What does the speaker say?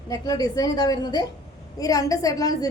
നെക്കിലെ design ഇതാ വരുന്നത്. ഈ രണ്ട് സൈഡിലാണ്.